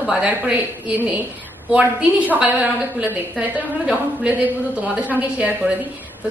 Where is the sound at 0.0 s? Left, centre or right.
Centre.